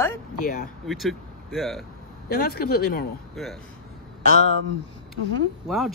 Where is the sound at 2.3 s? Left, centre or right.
Left.